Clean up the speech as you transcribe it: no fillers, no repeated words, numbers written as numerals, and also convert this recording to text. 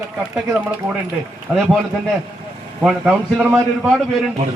കട്ടയ്ക്ക് നമ്മുടെ കൂടെ ഉണ്ട്. അതേപോലെ തന്നെ കൗൺസിലർമാർ ഒരുപാട് പേരുണ്ട്.